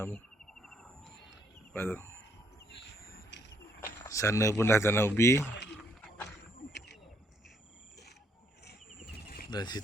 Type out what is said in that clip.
Nampak tu. Sana pun dah tanam ubi. Dan situ.